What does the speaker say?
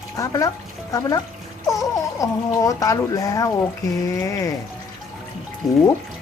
ตาไปแล้ว ตาไปแล้ว โอ้โหตาหลุดแล้ว โอเค หู